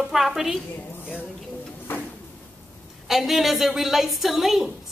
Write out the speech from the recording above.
Property? And then as it relates to liens.